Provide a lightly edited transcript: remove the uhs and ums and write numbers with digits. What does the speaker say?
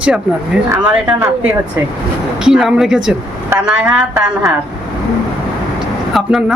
আপনার মেয়ে? আমার এটা নাতি হচ্ছে। কি নাম রেখেছেন? তানাহা তানহার। আপনার নাম?